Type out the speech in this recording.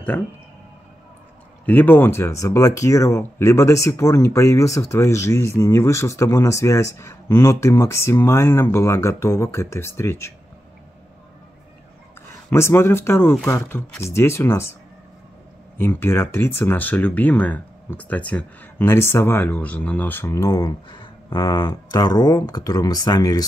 Да? Либо он тебя заблокировал, либо до сих пор не появился в твоей жизни, не вышел с тобой на связь, но ты максимально была готова к этой встрече. Мы смотрим вторую карту. Здесь у нас императрица наша любимая. Мы, кстати, нарисовали уже на нашем новом таро, которое мы сами рисуем.